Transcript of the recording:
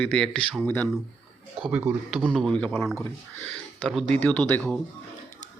একটি সংবিধান খুবই গুরুত্বপূর্ণ ভূমিকা পালন করে। তারপর দ্বিতীয়ত দেখো।